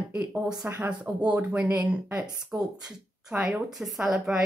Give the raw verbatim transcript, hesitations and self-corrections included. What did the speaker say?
It also has award-winning uh, sculpture trail to celebrate.